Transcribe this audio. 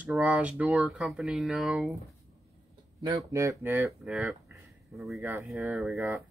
Garage door company, no. Nope, nope, nope, nope. What do we got here? We got